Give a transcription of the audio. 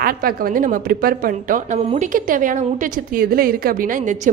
Hair பேக்கை வந்து நம்ம ப்ரிப்பேர் பண்ணிட்டோம். நம்ம முடிக்க தேவையான ஊட்டச்சத்து எதில் இருக்குது அப்படின்னா இந்த.